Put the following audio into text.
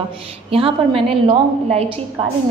यहाँ पर मैंने लौंग, इलायची, काली।